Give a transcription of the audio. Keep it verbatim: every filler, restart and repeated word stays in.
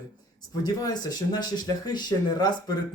Сподіваюся, що наші шляхи ще не раз перетнуться.